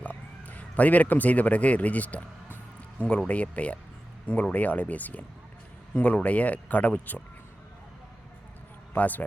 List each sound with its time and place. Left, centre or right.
0.0 s speech: left
3.2 s speech: centre
9.0 s speech: left